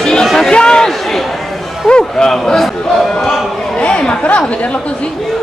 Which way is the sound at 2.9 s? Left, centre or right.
Centre.